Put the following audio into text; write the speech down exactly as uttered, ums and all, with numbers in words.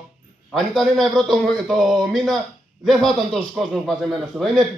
Αν ήταν ένα ευρώ το, το μήνα, δεν θα ήταν τόσος κόσμος μαζεμένος εδώ. Είναι.